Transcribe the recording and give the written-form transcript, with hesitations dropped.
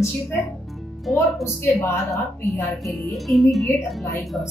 है और उसके बाद आप पीआर के लिए इमीडिएट अप्लाई कर।